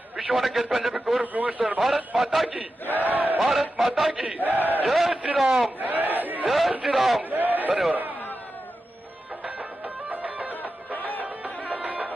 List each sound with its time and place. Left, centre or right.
0.2 s a man's voice: centre
1.2 s a man's voice: right
2.1 s a man's voice: centre
2.9 s speech: right
3.4 s a man's voice: centre
4.1 s chant: centre
4.4 s speech: right
4.9 s a man's voice: centre
5.1 s a man's voice: right
5.4 s a man's voice: centre
5.8 s crowd: right
6.5 s a man's voice: centre
7.2 s a sound: right
9.4 s music: right